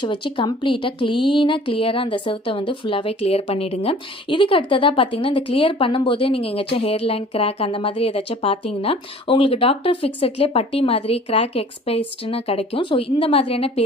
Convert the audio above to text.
வச்சு கம்ப்ளீட்டாக க்ளீனாக கிளியராக அந்த செவுத்தை வந்து ஃபுல்லாகவே கிளியர் பண்ணிவிடுங்க. இதுக்கு அடுத்ததாக பார்த்தீங்கன்னா இந்த கிளியர் பண்ணும்போதே நீங்கள் எங்கேயாச்சும் ஹேர்லைன் கிராக் அந்த மாதிரி ஏதாச்சும் பார்த்தீங்கன்னா உங்களுக்கு டாக்டர் ஃபிக்ஸட்லேயே பட்டி மாதிரி கிராக் எக்ஸ்பைஸ்டுன்னு கிடைக்கும். ஸோ இந்த மாதிரியான